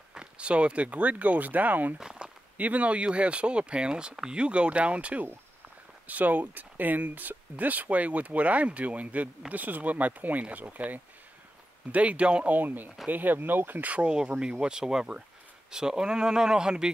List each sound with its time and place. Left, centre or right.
0.1 s speech: centre
2.0 s speech: centre
12.5 s speech: right; by 16.9 s centre